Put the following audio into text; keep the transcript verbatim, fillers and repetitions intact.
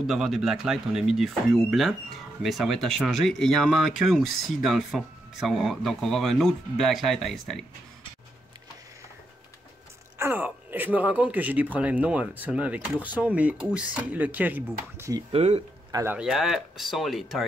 D'avoir des blacklights, on a mis des fluos blancs, mais ça va être à changer. Et il en manque un aussi dans le fond. Donc, on va avoir un autre blacklight à installer. Alors, je me rends compte que j'ai des problèmes non seulement avec l'ourson, mais aussi le caribou, qui, eux, à l'arrière, sont les targets.